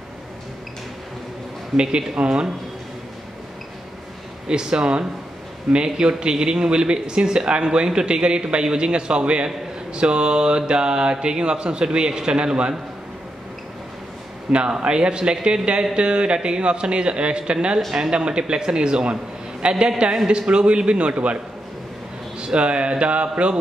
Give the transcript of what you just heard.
Make it on. It's on. Make your triggering will be, since I'm going to trigger it by using a software, so the triggering option should be external one. Now I have selected that the triggering option is external and the multiplexer is on. At that time this probe will be not work. The probe